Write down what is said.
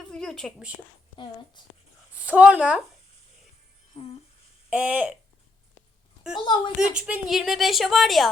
Video çekmişim. Evet. Sonra Allahu Ekber. 3025'e var ya.